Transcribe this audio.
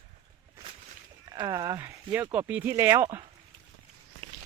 เยอะกว่าปีที่แล้ว